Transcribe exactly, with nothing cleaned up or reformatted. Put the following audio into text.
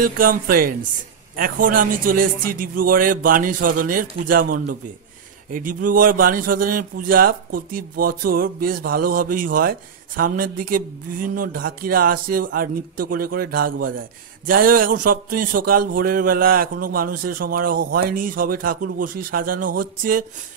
Welcome friends, এখন আমি চলে এসেছি ডিব্রুগড়ের বাণী সদনের পূজা মণ্ডপে। এই ডিব্রুগড় বাণী সদনের পূজা প্রতি বছর বেশ ভালোভাবেই হয়। সামনের দিকে বিভিন্ন ঢাকিরা আসে আর নৃত্য করে করে ঢাক বাজায়। যাই হোক, এখন সপ্তমী সকাল, ভোরের বেলা, এখনও মানুষের সমারোহ হয়নি, সবে ঠাকুর বসিয়ে সাজানো হচ্ছে।